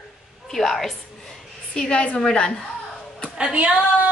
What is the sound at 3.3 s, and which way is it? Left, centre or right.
Speech, centre.